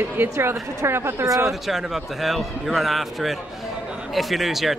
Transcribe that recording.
You throw the turnip up the road? You throw the turnip up the hill, you run after it. If you lose your